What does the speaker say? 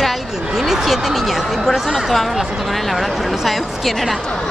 Alguien tiene 7 niñas y por eso nos tomamos la foto con él, la verdad, pero no sabemos quién era.